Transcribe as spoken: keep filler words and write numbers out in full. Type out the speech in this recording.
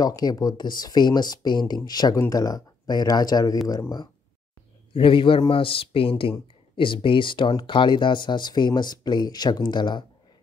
Talking about this famous painting Shakuntala by Raja Ravi Varma. Ravi Varma's painting is based on Kalidasa's famous play Shakuntala.